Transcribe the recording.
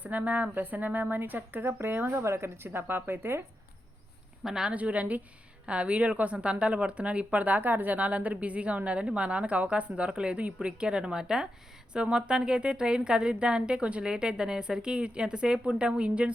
Prasanna ma'am, Prasanna ma'am అని చక్కగా ప్రేమగా పలకరించింది ఆ పాప అయితే. మా నాన్న చూడండి వీడియోల కోసం తంటాలు పడుతున్నారు. ఇప్పటిదాకా ఆడ జనాలందరూ బిజీగా ఉన్నారండి. మా నాన్నకు అవకాశం దొరకలేదు, ఇప్పుడు ఎక్కారనమాట. సో మొత్తానికైతే ట్రైన్ కదిలిద్దా అంటే కొంచెం లేట్ అయిద్ది అనేసరికి ఎంతసేపు ఉంటాము, ఇంజిన్.